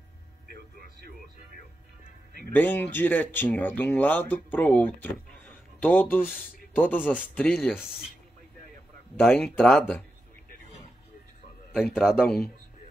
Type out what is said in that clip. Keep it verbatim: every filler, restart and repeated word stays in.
Bem direitinho, ó, de um lado pro outro. Todos, todas as trilhas da entrada, da entrada um.